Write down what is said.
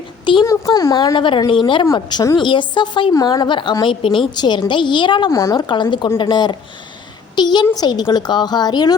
திமுக மாணவர் அணியினர் மற்றும் SFI மாணவர் அமைப்பினைச் சேர்ந்த ஏராளமானோர் கலந்து கொண்டனர். TN செய்திகளுக்காக அரியலூர்.